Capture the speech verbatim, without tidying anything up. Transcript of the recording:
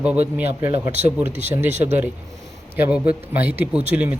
याबाबत मी आपल्याला व्हॉट्सअपवरती संदेशाद्वारे याबाबत माहिती पोहोचवली. मित्र.